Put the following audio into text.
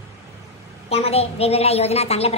त्यामध्ये वेगवेगळ्या योजना चांगल्या.